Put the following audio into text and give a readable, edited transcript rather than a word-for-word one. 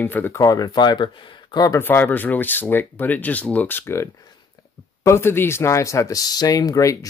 For the carbon fiber. Carbon fiber is really slick, but it just looks good. Both of these knives have the same great